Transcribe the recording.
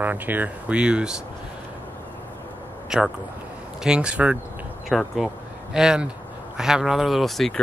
Around here we use charcoal, Kingsford charcoal, and I have another little secret.